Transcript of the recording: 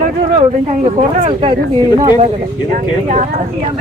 ഒരു റോഡ് ഞങ്ങൾ കുറെ ആൾക്കാർ വീണ അപകടം.